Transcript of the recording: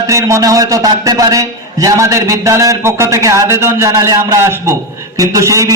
মনে হয়তো থাকতে পারে যে আমাদের বিদ্যালয়ের পক্ষ থেকে আবেদন জানালে আমরা আসব, কিন্তু সেই।